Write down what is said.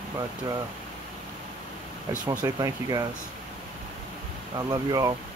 But I just want to say thank you guys. I love you all.